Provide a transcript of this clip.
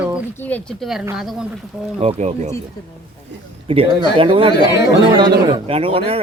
പുതുക്കി വെച്ചിട്ട് വരണം, അത് കൊണ്ടിട്ട് പോകണം. Okay okay okay കിട്ടിയോ? രണ്ട് മൂന്ന് രണ്ട് മൂന്ന്.